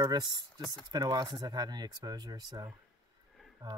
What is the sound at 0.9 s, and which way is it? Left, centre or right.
Speech, right.